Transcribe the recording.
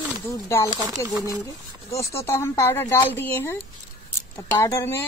दूध डाल करके गूंदेंगे। दोस्तों तो हम पाउडर डाल दिए हैं। तो पाउडर में।